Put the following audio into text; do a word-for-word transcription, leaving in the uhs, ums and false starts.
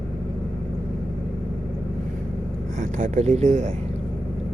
ถอยไปเรื่อยๆ